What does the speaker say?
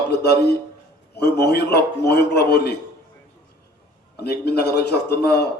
आपल्या दारी मोहीम राबवली आणि एक मी नगराध्यक्ष असताना.